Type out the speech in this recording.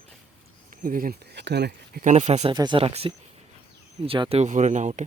এই দেখেন, এখানে এখানে ফেঁসা ফেঁসা রাখছি যাতে উপরে না ওঠে।